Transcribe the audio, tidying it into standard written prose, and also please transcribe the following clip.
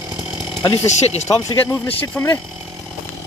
And this is shit, this Tom. Should we get moving this shit for a minute?